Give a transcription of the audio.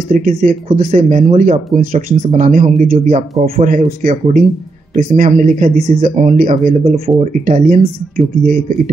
इस तरीके से खुद से मैनुअली आपको इंस्ट्रक्शंस बनाने होंगे जो भी आपका ऑफर है उसके अकॉर्डिंग। तो इसमें हमने लिखा है this is only available for Italians, क्योंकि ये एक।